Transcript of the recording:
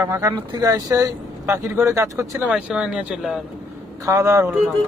মাখানোর থেকে এসে পাখির ঘরে কাজ করছিলাম, এসে মানে নিয়ে চলে গেল, খাওয়া দাওয়ার হলো না।